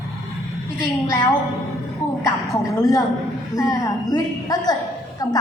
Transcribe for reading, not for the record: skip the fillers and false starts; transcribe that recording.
จริงๆแล้วผู้กำกับของทั้งเรื่อง ใช่ค่ะ เฮ้ยถ้าเกิดกำกับ